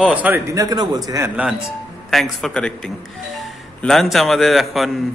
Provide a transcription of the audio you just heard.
ও sorry, dinner কেন বলছি, হ্যাঁ lunch. Thanks for correcting. Lunch আমাদের এখন।